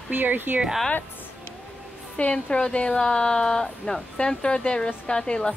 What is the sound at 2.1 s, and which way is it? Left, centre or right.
Speech, left.